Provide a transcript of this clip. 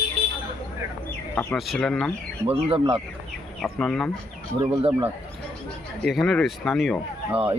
আপনার ছেলের নাম? বদন দেবনাথ। আপনার নাম? হরিবল দেবনাথ। এখানের স্থানীয়? হ্যাঁ।